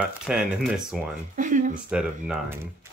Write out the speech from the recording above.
Got 10 in this one instead of 9.